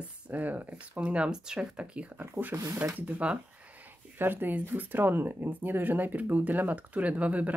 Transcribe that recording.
Jak wspominałam, z trzech takich arkuszy wybrać dwa. I każdy jest dwustronny, więc nie dość, że najpierw był dylemat, które dwa wybrać.